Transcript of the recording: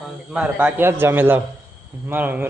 મારે બાકી જ જમે લાવ મારો.